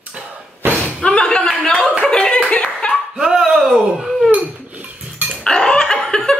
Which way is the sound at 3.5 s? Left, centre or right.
Centre.